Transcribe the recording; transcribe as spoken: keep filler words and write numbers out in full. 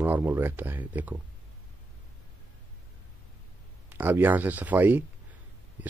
Normal रहता है। देखो अब यहाँ से सफाई।